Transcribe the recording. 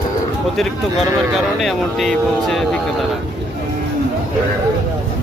অতিরিক্ত গরমের কারণে এমনটি বলছে বিক্রেতারা।